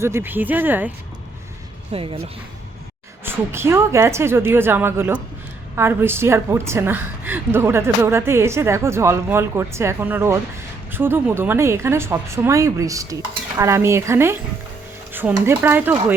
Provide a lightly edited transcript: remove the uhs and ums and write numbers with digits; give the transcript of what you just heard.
যদি ভিজে যায় হয়ে গেল। শুকিয়েও গেছে যদিও জামাগুলো, আর বৃষ্টি আর পড়ছে না। দৌড়াতে দৌড়াতে এসে দেখো ঝলমল করছে এখনও রোদ, শুধু মুধু, মানে এখানে সবসময়ই বৃষ্টি। আর আমি এখানে সন্ধে প্রায় তো হয়ে।